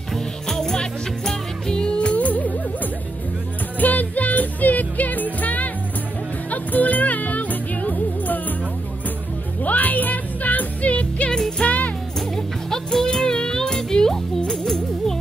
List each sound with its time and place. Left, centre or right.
0.5 s music: centre
2.1 s music: left
9.6 s music: left
10.9 s music: left
12.4 s music: centre